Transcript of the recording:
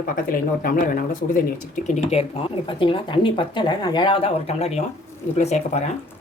பக்கத்தில் இன்னொரு டம்ளர் வேணால் கூட சுடு தண்ணி வச்சுக்கிட்டு கிண்டிக்கிட்டே இருப்போம். இங்கே பார்த்தீங்கன்னா தண்ணி பத்தலை. நான் ஏழாவதாக ஒரு டம்ளரையும் இதுக்குள்ளே சேர்க்க போகிறேன்.